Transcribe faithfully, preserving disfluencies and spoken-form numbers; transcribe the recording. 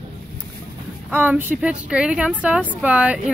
Um, she pitched great against us, but you